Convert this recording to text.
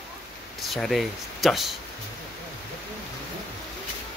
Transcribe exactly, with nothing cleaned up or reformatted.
Share jos.